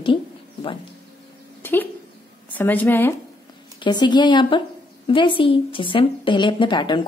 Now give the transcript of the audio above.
21। ठीक, समझ में आया कैसे किया यहाँ पर? वैसे ही जैसे हम पहले अपने पैटर्न।